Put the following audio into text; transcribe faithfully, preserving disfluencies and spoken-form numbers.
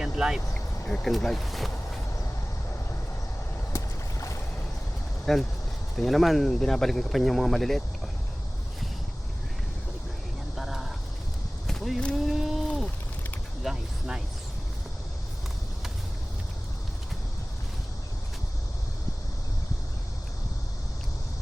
And life. American life. Yan. Ito nyo naman, binabalikan ko pa yung mga maliliit. Balik natin yan para... Uy, uy, uy, uy. Nice, nice.